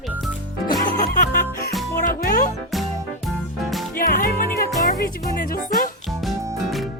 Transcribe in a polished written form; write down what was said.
뭐라고요? 야, 할머니가 garbage 보내줬어?